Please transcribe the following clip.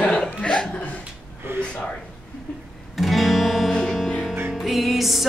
Who's sorry? Be